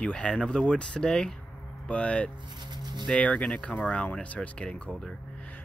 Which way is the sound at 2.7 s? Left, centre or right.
Right.